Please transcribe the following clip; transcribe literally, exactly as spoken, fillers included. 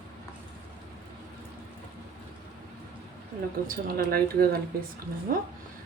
ఇలా కొంచెం అలా లైట్గా కలిపేసుకున్నాను.